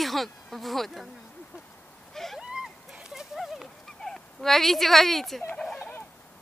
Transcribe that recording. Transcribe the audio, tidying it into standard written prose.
Он? Вот он. Ловите, ловите.